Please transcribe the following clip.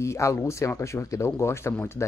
E a Lúcia é uma cachorra que não gosta muito da